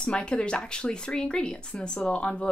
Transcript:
Mica, there's actually three ingredients in this little envelope.